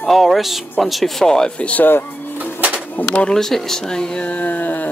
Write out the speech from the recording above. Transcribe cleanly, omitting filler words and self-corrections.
RS125. It's a, what model is it? It's a